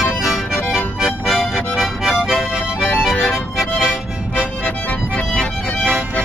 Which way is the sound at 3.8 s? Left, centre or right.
Right.